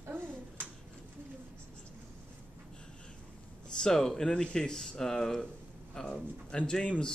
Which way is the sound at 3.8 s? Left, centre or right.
Centre.